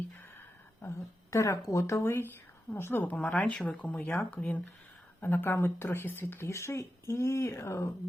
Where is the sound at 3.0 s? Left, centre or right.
Centre.